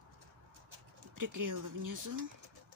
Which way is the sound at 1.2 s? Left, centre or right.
Right.